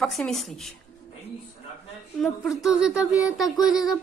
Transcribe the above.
Pak si myslíš? No, protože tam je takhle, že tam.